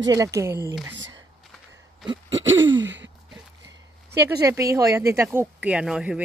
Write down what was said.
Siellä kellimässä. Sielläkö se pihoijat niitä kukkia noin hyvin?